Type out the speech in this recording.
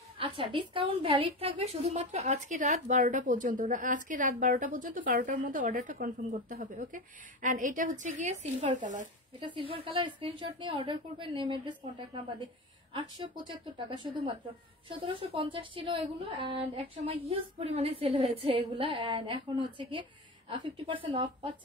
আচ্ছা, discount valid থাকবে শুধুমাত্র আজকে রাত 12টা পর্যন্ত। আজকে রাত 12টা পর্যন্ত, 12টার মধ্যে অর্ডারটা কনফার্ম করতে হবে, ওকে? অ্যান্ড এটা হচ্ছে গিয়ে সিলভার কালার, এটা silver colour. Screenshot নিয়ে অর্ডার করবেন, name, address, contact number দিয়ে। 875 টাকা শুধুমাত্র। 1750 ছিল এগুলো, অ্যান্ড এক সময় হিউজ পরিমাণে সেল হয়েছে এগুলো, অ্যান্ড এখন হচ্ছে গিয়ে 50% অফ পাচ্ছে।